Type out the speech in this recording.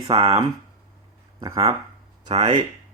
3นะครับ ใช้